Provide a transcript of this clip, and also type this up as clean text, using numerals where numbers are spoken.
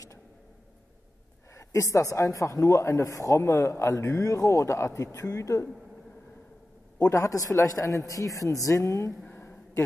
Ist das einfach nur eine fromme Allüre oder Attitüde? Oder hat es vielleicht einen tiefen Sinn,